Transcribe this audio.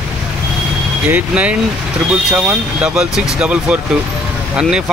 89777 664 2. అన్ని.